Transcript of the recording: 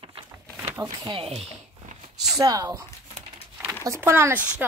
Okay, so let's put on a show.